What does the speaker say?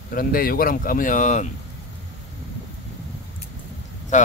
그런데 요걸 한번 까면, 자,